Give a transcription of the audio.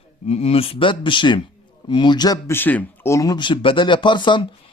Müsbet bir şey, muceb bir şey, olumlu bir şey bedel yaparsan.